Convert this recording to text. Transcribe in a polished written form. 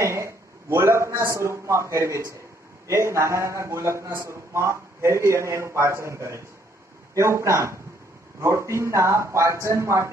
ગોલકના સ્વરૂપમાં ફેરવે છે. એ નાના નાના ગોલકના સ્વરૂપમાં ફેરવી અને એનું પાચન કરે છે. એ ઉપરાંત પ્રોટીનના પાચન માટે.